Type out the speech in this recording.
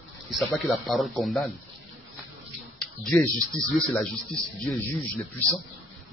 Ils ne savent pas que la parole condamne. Dieu est justice, Dieu c'est la justice, Dieu juge les puissants.